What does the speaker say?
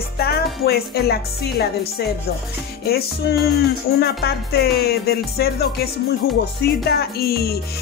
Está pues en la axila del cerdo. Es una parte del cerdo que es muy jugosita y